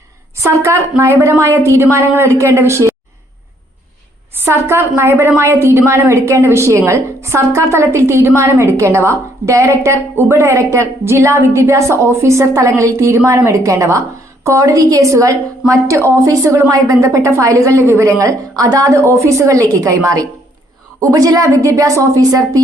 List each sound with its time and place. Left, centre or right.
0.4 s a woman's voice: right
4.4 s a woman's voice: right